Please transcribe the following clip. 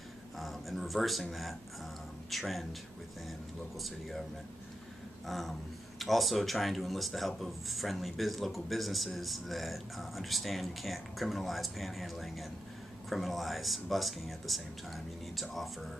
And reversing that trend within local city government. Also trying to enlist the help of friendly local businesses that understand you can't criminalize panhandling and criminalize busking at the same time. You need to offer